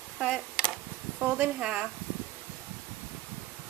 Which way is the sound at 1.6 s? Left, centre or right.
Centre.